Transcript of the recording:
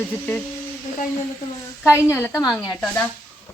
വെച്ചിട്ട് കഴിഞ്ഞ കൊല്ലത്തെ മാങ്ങ കേട്ടോ. അതാ.